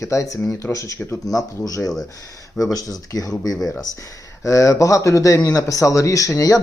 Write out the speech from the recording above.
Китайці мені трошечки тут наплужили. Вибачте за такий грубий вираз. Багато людей мені написало рішення. Я